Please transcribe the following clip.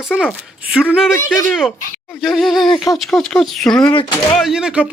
Baksana, sürünerek geliyor. Gel gel gel, kaç kaç kaç, sürünerek. Aa, yine kapı.